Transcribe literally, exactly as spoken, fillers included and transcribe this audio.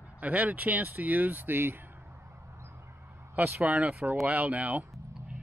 I've had a chance to use the Husqvarna for a while now.